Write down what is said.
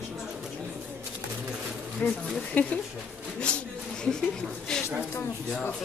Я ж не в тому, що.